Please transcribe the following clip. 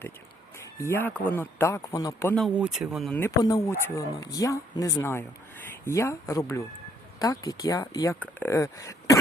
Як воно, так воно, по науці воно, не по науці воно, я не знаю. Я роблю так, як я.